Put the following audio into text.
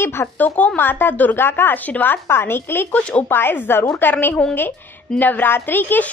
भक्तों को माता दुर्गा का आशीर्वाद पाने के लिए कुछ उपाय जरूर करने होंगे। नवरात्रि के